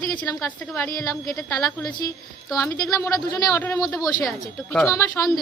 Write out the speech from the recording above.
গেছিলাম, কাছ থেকে বাড়ি এলাম, গেটের তালা খুলেছি, তো আমি দেখলাম ওরা দুজনে অটোর মধ্যে বসে আছে। তো কিছু আমার সন্দেহ।